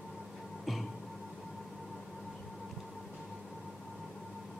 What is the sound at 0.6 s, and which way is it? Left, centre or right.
Music, centre.